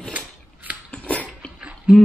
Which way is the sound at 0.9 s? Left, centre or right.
Left.